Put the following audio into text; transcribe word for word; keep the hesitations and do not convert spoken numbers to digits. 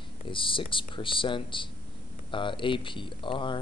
is six percent uh, A P R.